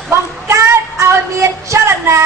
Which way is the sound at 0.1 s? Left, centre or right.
Right.